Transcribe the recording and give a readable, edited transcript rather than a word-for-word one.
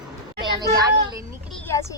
અમે ગાડી લઈને નીકળી ગયા છીએ.